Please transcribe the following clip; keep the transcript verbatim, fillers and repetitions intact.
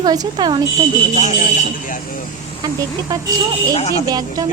হয়েছে, তাই অনেকটা দেরি হয়ে গেছে। আর দেখতে পাচ্ছ, এই যে ব্যাগটা।